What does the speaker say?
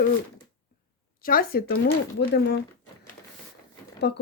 Часі, тому будемо.